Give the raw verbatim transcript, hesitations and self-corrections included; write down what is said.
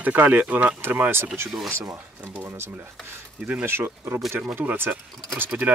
Вертикалі вона тримає себе чудово сама, трамбована земля. Єдине, що робить арматура, це розподіляє.